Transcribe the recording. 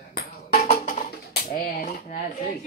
And Ethan has 3.